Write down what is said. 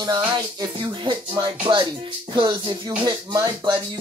alright if you hit my buddy. Cause if you hit my buddy, you